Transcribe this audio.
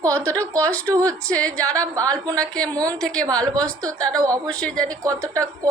কতটা কষ্ট হচ্ছে। যারা আলপনাকে মন থেকে ভালোবাসতো তারা অবশ্যই জানি কতটা।